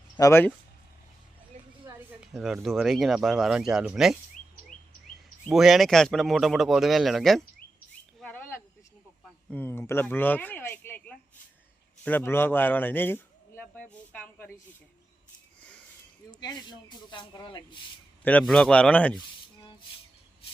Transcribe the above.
આ બાજુ અડધું વરાઈ ગયું ને, આ બાજુ વારવાનું ચાલુ નહીં. બહુ હે નહીં ખાસ, પણ મોટો મોટો પોદો વેલ લેનો કેમ. વારવા લાગુ કૃષ્ણ પપ્પા. પેલા બ્લોક એકલા એકલા. પેલા બ્લોક વારવાના નહીં હજુ. ગુલાબભાઈ બહુ કામ કરી શકે એવું કે ને, એટલે હું થોડું કામ કરવા લાગી. પેલા બ્લોક વારવાના હજુ.